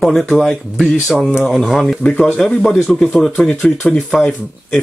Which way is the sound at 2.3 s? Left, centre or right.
Centre.